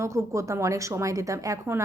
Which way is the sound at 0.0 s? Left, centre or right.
Right.